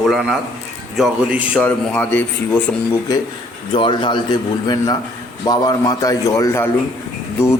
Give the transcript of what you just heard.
ভোলানাথ জগদীশ্বর মহাদেব শিবশম্ভুকে জল ঢালতে ভুলবেন না। বাবার মাথায় জল ঢালুন, দুধ।